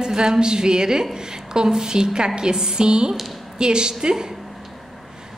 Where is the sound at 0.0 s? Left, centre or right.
Right.